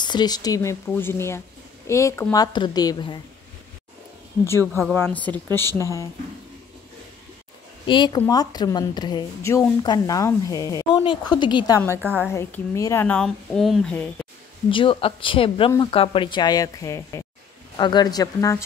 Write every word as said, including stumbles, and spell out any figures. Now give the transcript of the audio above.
सृष्टि में पूजनीय एकमात्र देव हैं जो भगवान श्री कृष्ण हैं। एकमात्र मंत्र है जो उनका नाम है। उन्होंने खुद गीता में कहा है कि मेरा नाम ओम है, जो अक्षय ब्रह्म का परिचायक है। अगर जपना।